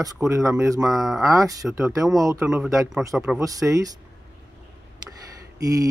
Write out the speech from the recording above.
Cores na mesma haste. Eu tenho até uma outra novidade para mostrar para vocês. E